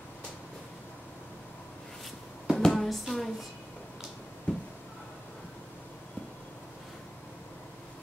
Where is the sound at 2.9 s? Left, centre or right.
Centre.